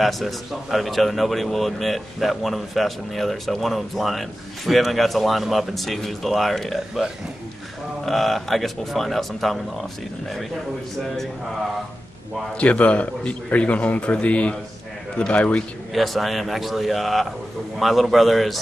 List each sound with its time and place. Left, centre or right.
0.0 s a man's voice: centre
8.0 s a man's voice: centre
12.5 s a man's voice: left
15.9 s a man's voice: centre